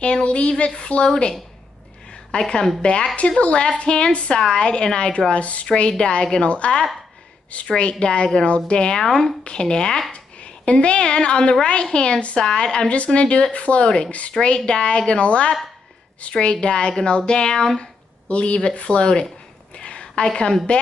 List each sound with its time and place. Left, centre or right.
0.0 s a woman's voice: left
2.3 s a woman's voice: left
5.7 s a woman's voice: left
14.3 s a woman's voice: centre
14.7 s a woman's voice: left
18.3 s a woman's voice: left
19.7 s a sound: left
20.2 s a woman's voice: left